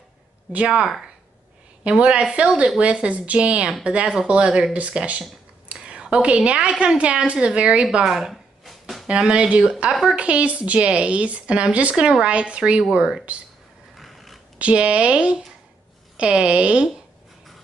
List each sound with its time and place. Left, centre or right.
0.5 s speech: right
1.9 s speech: right
8.0 s a sound: centre
9.0 s speech: centre
13.9 s a sound: centre
14.6 s speech: right